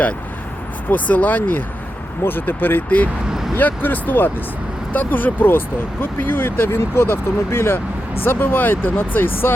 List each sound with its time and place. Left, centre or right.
0.9 s speech: left